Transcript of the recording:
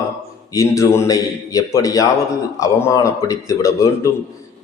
இன்று உன்னை எப்படியாவது அவமானப்படுத்தி விட வேண்டும்.